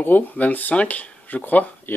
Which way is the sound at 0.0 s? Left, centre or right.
Left.